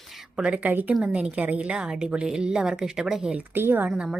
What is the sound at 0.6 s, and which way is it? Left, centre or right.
Speech, right.